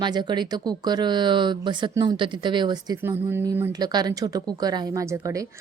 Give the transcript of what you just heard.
माझ्याकडे इथं कुकर बसत नव्हतं तिथं व्यवस्थित, म्हणून मी म्हटलं, कारण छोटं कुकर आहे माझ्याकडे.